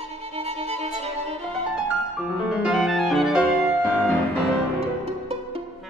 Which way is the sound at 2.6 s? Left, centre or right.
Centre.